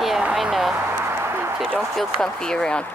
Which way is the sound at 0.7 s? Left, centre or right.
Right.